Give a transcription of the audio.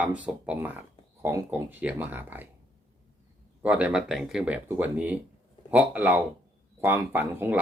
ามสบประมาทของกองเชียร์มหาภัย ก็ได้มาแต่งเครื่องแบบทุกวันนี้ เพราะเราความฝันของเรา